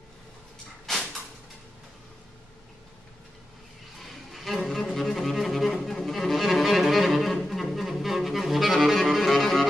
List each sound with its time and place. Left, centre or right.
4.0 s music: centre